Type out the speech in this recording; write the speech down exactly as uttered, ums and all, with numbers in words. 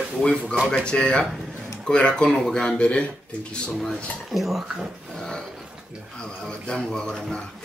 Uwivugaho gakeya kubera ko ni ubwa mbere. Thank you so much. You're welcome. Aba- abadamu bahorana.